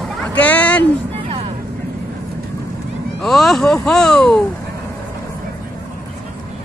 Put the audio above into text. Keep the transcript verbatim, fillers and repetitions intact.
Again. Oh ho ho.